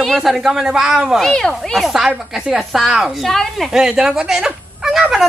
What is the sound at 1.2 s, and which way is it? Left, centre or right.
Speech, centre.